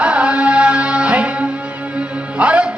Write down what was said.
अरे.